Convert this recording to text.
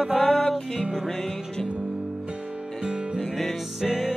I'll keep arranging. And this is.